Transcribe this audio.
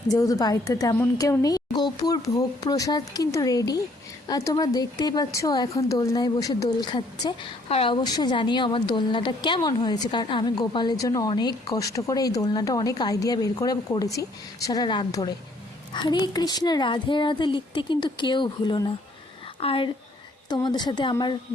যেহেতু বাড়িতে তেমন কেউ নেই। গোপুর ভোগ প্রসাদ কিন্তু রেডি। আর তোমরা দেখতেই পাচ্ছ এখন দোলনায় বসে দোল খাচ্ছে। আর অবশ্যই জানিও আমার দোলনাটা কেমন হয়েছে, কারণ আমি গোপালের জন্য অনেক কষ্ট করে এই দোলনাটা অনেক আইডিয়া বের করে করেছি সারা রাত ধরে। হরে কৃষ্ণ রাধে রাধে লিখতে কিন্তু কেউ ভুলো না। আর তোমাদের সাথে আমার।